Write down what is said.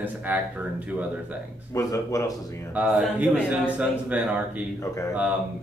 Actor in two other things. What else is he in? He was in Sons of Anarchy. Okay.